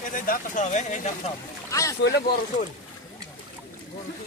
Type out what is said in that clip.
শোলে বড় শোল।